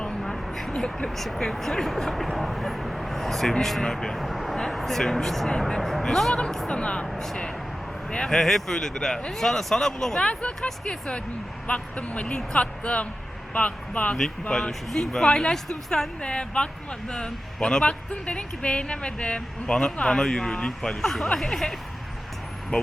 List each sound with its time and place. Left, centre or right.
0.0 s a sound: centre
0.8 s speech: centre
1.1 s speech: centre
6.7 s speech: left
8.1 s speech: centre
10.2 s speech: left
14.5 s speech: centre